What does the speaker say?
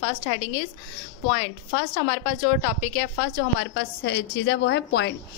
First heading is point. First हमारे पास जो topic है, फर्स्ट जो हमारे पास चीज़ है वो है पॉइंट।